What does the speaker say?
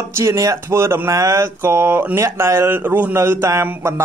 ជាអ្នកធ្វើដំណើរក៏អ្នកដែលរស់នៅតាមបណ្